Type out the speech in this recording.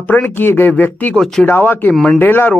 अपहरण किए गए व्यक्ति को चिड़ावा के मंडेला रोड।